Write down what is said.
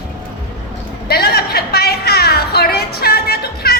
และลำดับถัดไปค่ะ ขอเรียนเชิญนะทุกท่าน